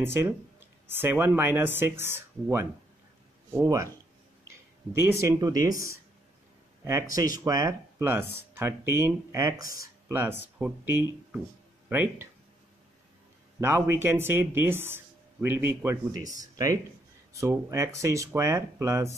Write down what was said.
Cancel, 7 minus 6 1 over this into this, x square plus 13x plus 42, right? Now we can say this will be equal to this, right? So x square plus